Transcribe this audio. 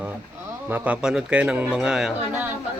Mapapanood kayo ng mga Ito na.